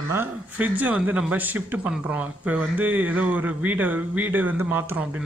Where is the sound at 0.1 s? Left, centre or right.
Centre.